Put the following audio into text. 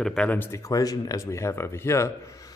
At a balanced equation as we have over here.